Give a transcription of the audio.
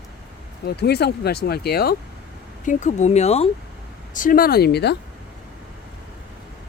동일 상품 발송할게요. 핑크 무명 7만원입니다.